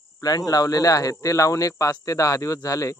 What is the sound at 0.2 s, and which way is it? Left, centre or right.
Speech, left.